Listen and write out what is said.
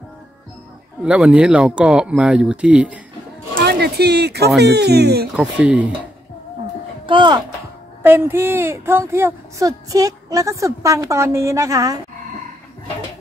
และวันนี้เราก็มาอยู่ที่ On the Tea On the Coffee Tea Coffee ก็เป็นที่ท่องเที่ยวสุดชิคแล้วก็สุดปังตอนนี้นะคะ